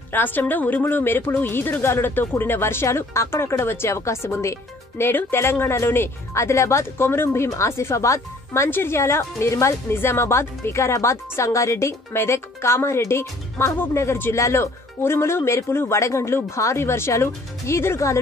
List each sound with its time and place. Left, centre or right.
0.1 s speech: left